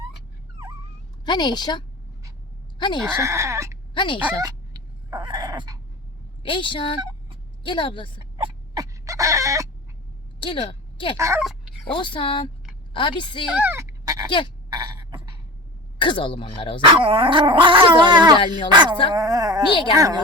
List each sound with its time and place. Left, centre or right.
1.2 s a woman's voice: centre
3.0 s speech: centre
3.9 s speech: left
4.3 s dog: centre
6.4 s speech: left
8.2 s chicken: right
10.4 s a woman's voice: left
11.2 s speech: centre
11.9 s speech: left
13.6 s dog: centre
14.3 s speech: left
16.0 s speech: left
16.8 s speech: right
19.7 s speech: left